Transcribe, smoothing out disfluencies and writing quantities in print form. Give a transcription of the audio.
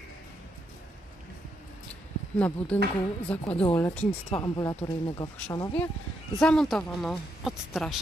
Na budynku Zakładu Lecznictwa Ambulatoryjnego w Chrzanowie zamontowano odstraszacz.